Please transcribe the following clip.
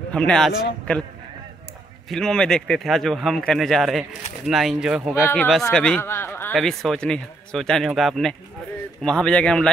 हमने आज कल फिल्मों में देखते थे, आज वो हम करने जा रहे हैं। इतना एंजॉय होगा कि बस कभी कभी सोचा नहीं होगा आपने। वहाँ पे जाके हम।